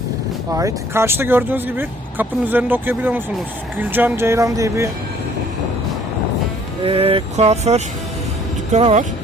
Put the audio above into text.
Ait. Karşıda gördüğünüz gibi kapının üzerinde okuyabiliyor musunuz? Gülcan Ceylan diye bir kuaför dükkanı var.